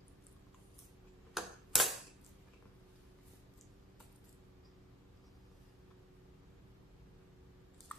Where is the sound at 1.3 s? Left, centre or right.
Centre.